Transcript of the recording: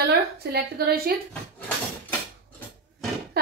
Colour select करो इशित।